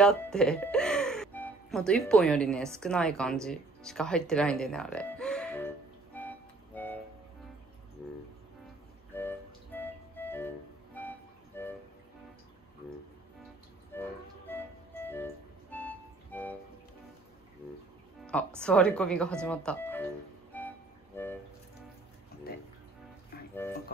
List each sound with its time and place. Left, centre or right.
0.0 s speech: centre
6.1 s music: centre
9.1 s music: centre
14.5 s music: centre
18.5 s speech: centre
20.5 s music: centre
23.3 s music: left